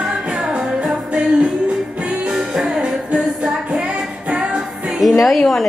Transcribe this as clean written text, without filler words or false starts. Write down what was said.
You know you want to.